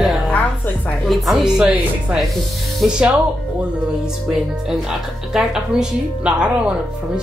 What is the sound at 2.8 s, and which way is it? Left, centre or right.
Speech, centre.